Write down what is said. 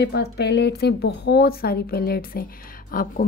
मेरे पास पैलेट्स हैं, बहुत सारी पैलेट्स हैं, आपको।